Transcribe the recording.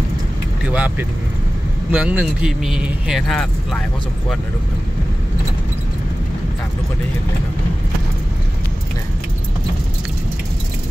ຖືວ່າເປັນເມືອງໜຶ່ງທີ່ມີແຮ່ທາດຫຼາຍພໍສົມຄວນນະທຸກຄົນ ຕາມທຸກຄົນໄດ້ເຫັນເລີຍເນາະ ນະ.